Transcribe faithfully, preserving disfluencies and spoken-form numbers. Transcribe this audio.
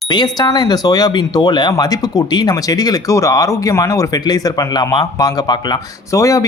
வேஸ்டான இந்த சோயாபீன் தோலை மதிப்பு கூட்டி நம்ம செடிகளுக்கு ஒரு ஆரோக்கியமான ஒரு ஃபெர்டிலைசர் பண்ணலாமா? வாங்க பார்க்கலாம். சோயாபீன்.